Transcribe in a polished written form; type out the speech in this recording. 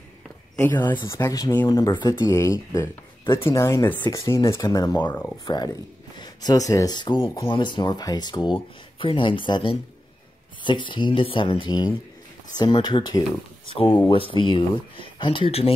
Hey guys, it's package mail number 58. The 59 of 16 is coming tomorrow, Friday. So it says School, Columbus North High School, 397, 16 to 17, Senator 2, School with View, Hunter Jermaine.